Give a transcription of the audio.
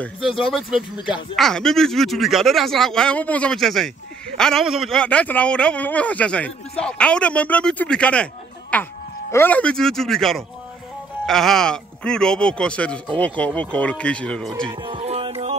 Sɛ wobɛtumi atu mirika. Ah, mi tu mirika. Dada sɛ wo sɛ mo kyɛ sɛn. Ana wo sɛ mo director na wo sɛ kyɛ sɛn. Ah, wo de ma mi tu mirika dɛ. Ah, ɛbɛ na mi tu mirika no. Aha, crew no ɔmo kɔ set, ɔmo kɔ location no nti.